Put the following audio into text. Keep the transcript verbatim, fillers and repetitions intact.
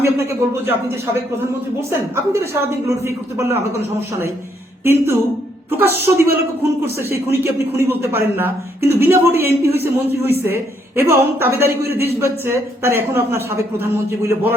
আমি আপনাকে বলবো যে আপনি যে সাবেক প্রধানমন্ত্রী বলছেন, আপনি যেটা সারাদিন গ্লোরিফাই করতে পারলে আমার কোনো সমস্যা নাই, কিন্তু প্রকাশ্য দিবালোকে খুন করছে সেই খুনিকে আপনি খুনি বলতে পারেন না। কিন্তু বিনা ভোটে এমপি হয়েছে, মন্ত্রী হয়েছে এবং তাবেদারি করে দেশ বাঁচছে, তার এখন আপনার সাবেক প্রধানমন্ত্রী বলে বলা।